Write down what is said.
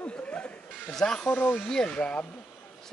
Zachoroł jeżab.